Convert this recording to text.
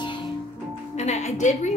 And I did